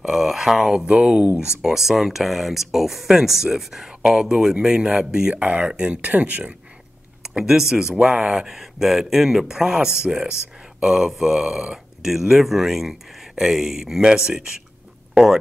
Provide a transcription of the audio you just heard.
How those are sometimes offensive, although it may not be our intention. This is why that in the process of delivering a message or